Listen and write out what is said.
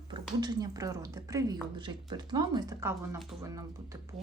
Пробудження природи. Прев'ю лежить перед вами, така вона повинна бути по.